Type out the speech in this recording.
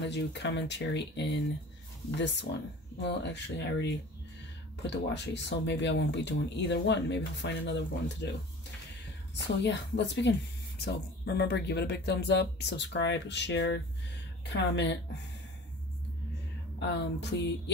To do commentary in this one. Well, actually, I already put the washi, so maybe I won't be doing either one. Maybe I'll find another one to do. So yeah, let's begin. So remember, give it a big thumbs up, subscribe, share, comment. Please.